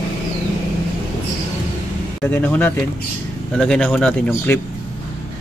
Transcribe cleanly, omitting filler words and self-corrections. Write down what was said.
Lagay na ho natin. Nalagay na ho natin yung clip.